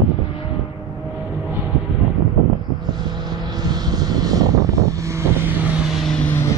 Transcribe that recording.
(no speech)